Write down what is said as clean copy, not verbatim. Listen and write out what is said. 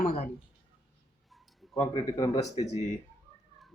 झाली. कॉन्क्रिटीकरण रस्त्याची.